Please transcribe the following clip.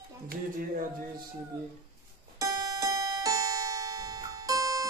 G, D, A, G, C, B.